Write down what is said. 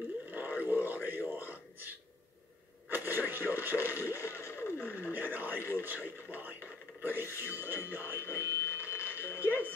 I will honor your hunt. Take your trophy, and I will take mine. But if you deny me... Yes.